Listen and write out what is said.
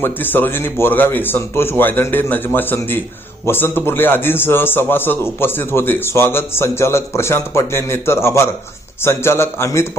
सरोजिनी बोरगावे, संतोष वायदंडे, नजमा संधी, वसंत बुर्ले आदींसह सभासद उपस्थित होते. स्वागत संचालक प्रशांत पटले यांनी तर आभार संचालक अमित.